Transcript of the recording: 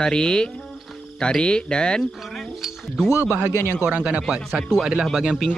Tarik, tarik dan dua bahagian yang korang akan dapat. Satu adalah bahagian pinggul.